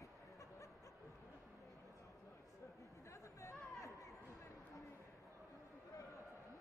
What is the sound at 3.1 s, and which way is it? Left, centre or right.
Chatter, left.